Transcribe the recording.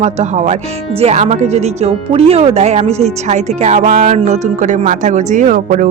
মতো হওয়ার, যে আমাকে যদি কেউ পুড়িয়েও দেয় আমি সেই ছাই থেকে আবার নতুন করে মাথা গজিয়ে ওপরে।